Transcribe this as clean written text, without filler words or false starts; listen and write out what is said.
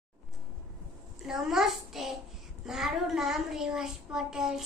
નમસ્તે, મારું નામ રિવાજ પટેલ.